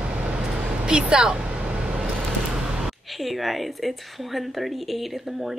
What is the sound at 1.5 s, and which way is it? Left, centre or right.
Vehicle, right.